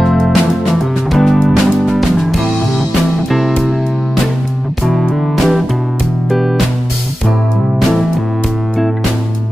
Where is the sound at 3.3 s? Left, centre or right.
Centre.